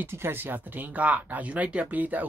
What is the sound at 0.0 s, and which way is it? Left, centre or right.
Speech, right.